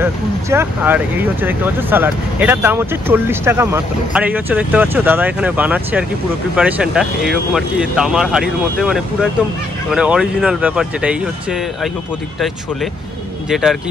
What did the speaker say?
কুলচা, আর এই হচ্ছে দেখতে পাচ্ছ স্যালাড। এটার দাম হচ্ছে 40 টাকা মাত্র। আর এই হচ্ছে দেখতে পাচ্ছ দাদা এখানে বানাচ্ছে আর কি পুরো প্রিপারেশনটা, এইরকম আর কি তামার হাঁড়ির মধ্যে, মানে পুরো একদম মানে অরিজিনাল ব্যাপার যেটা। এই হচ্ছে I hope ওদিকটায় ছোলে, যেটা আর কি।